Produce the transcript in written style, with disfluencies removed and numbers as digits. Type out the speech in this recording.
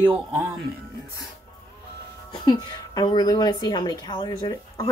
Real almonds. I really want to see how many calories are in it.